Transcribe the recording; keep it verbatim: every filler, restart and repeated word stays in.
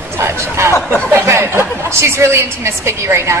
Touch. Um, but she's really into Miss Piggy right now.